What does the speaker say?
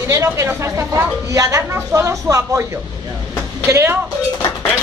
Dinero que nos ha estafado y a darnos todo su apoyo. Creo.